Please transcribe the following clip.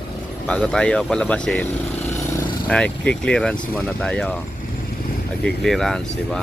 Bago tayo palabasin, ay clearance muna tayo. Clearance, di ba?